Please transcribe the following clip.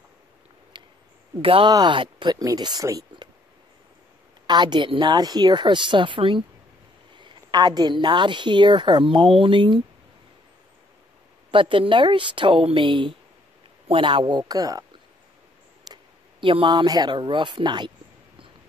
God put me to sleep. I did not hear her suffering. I did not hear her moaning. But the nurse told me when I woke up, your mom had a rough night.